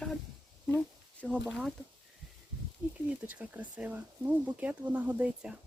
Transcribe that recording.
Ну, всього багато. І квіточка красива. Ну, букет вона годиться.